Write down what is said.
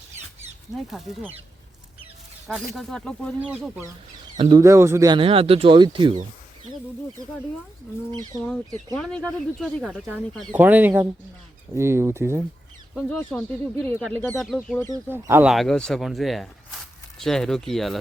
નહીં ખાતી જો. કાટલી કરતો આટલો પૂરો થઈને ઓછો પડે. અને દૂધ ઓછું ધ્યાન હે, આ તો 24 થયું. એટલે દૂધ ઓછું કાઢ્યું અને કોણ કોણ નહીં ખાતું, દૂધ ચોથી કાઢો, ચા નહીં ખાધી. કોણે નહીં ખાધું? એ એવું થયું છે. પણ જો શાંતિથી ઊભી રહી, કાટલી કરતો આટલો પૂરો થયો છે. આ લાગે છે પણ જો ચહેરો કી હાલે.